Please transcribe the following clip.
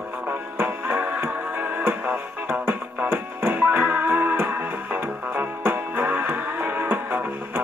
(no speech)